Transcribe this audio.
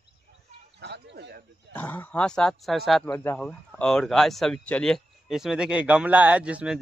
हाँ 7 7:30 बजा होगा। और गाइस सब चलिए, इसमें देखिए गमला है जिसमें।